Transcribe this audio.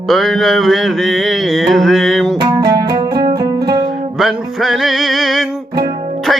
Öyle veririm. Ben feleğin.